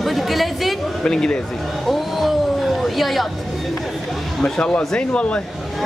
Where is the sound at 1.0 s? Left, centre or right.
Centre.